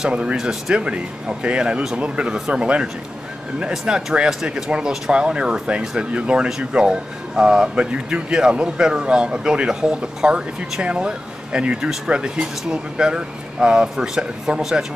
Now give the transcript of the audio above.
Some of the resistivity, okay, and I lose a little bit of the thermal energy. It's not drastic, it's one of those trial and error things that you learn as you go, but you do get a little better ability to hold the part if you channel it, and you do spread the heat just a little bit better for thermal saturation.